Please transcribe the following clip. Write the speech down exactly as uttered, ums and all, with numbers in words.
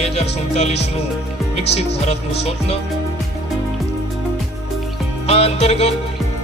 હજાર સુડતાલીસનું વિકસિત ભારતનું સ્વપ્ન. આ અંતર્ગત.